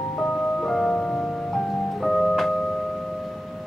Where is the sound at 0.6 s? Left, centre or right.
Centre.